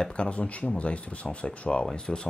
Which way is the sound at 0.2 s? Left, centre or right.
Left.